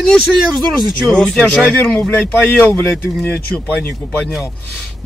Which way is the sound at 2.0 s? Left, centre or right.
Left.